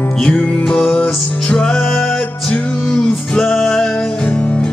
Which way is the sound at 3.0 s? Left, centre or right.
Centre.